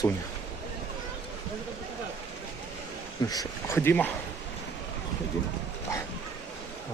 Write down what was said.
Ну що, ходімо. Ходімо.